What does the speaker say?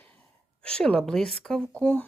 Вшила блискавку.